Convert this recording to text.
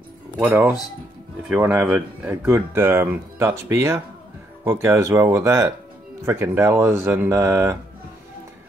What else? If you want to have a good Dutch beer, what goes well with that? Frikandelles and